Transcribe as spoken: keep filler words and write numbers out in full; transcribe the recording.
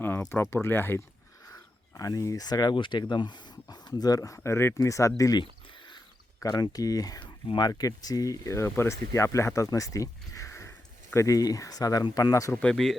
Properly आहेत आणि सगळ्या गोष्टी एकदम जर रेटनी साथ दिली, कारण की मार्केटची अ, परिस्थिती आपल्या हातात नसती. कधी साधारण पन्नास रुपये बी.